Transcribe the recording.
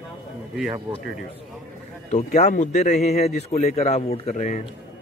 We have voted you. तो क्या मुद्दे रहे हैं जिसको लेकर आप वोट कर रहे हैं?